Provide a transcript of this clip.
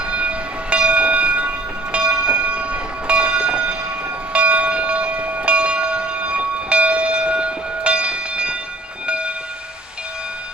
(no speech)